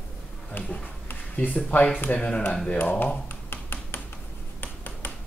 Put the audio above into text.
아이고, despite 되면은 안 돼요.